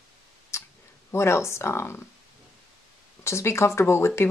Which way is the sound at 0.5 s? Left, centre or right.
Left.